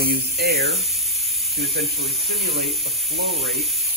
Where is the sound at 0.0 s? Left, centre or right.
Right.